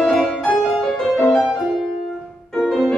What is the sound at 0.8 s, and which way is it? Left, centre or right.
Music, centre.